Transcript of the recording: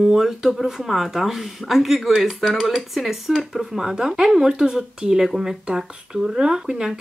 Molto profumata, anche questa è una collezione super profumata. È molto sottile come texture, quindi anche